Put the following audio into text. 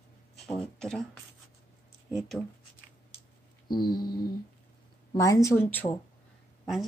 뭐였더라? 얘도 만손초.